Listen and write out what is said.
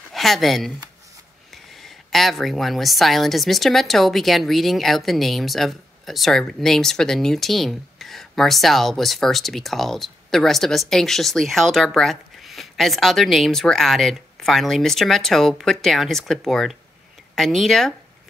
Heaven. Everyone was silent as Mr. Matteau began reading out the names for the new team. Marcel was first to be called. The rest of us anxiously held our breath as other names were added. Finally, Mr. Matteau put down his clipboard. Anita.